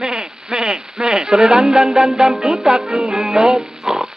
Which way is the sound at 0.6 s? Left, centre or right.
Centre.